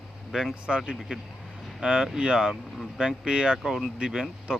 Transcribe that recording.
Bank certificate, bank pay account দিবেন। তো।